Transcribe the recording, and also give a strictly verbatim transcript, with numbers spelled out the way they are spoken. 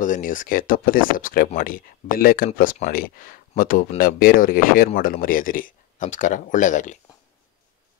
ನ್ಯೂಸ್ಗೆ ತಪ್ಪದೇ ಸಬ್ಸ್ಕ್ರೈಬ್ ಮಾಡಿ, bell icon press ಮಾಡಿ ಮತ್ತು ಬೇರೆಯವರಿಗೆ ಶೇರ್ ಮಾಡಲು ಮರೆಯದಿರಿ. ನಮಸ್ಕಾರ, ಒಳ್ಳೆಯದಾಗಲಿ.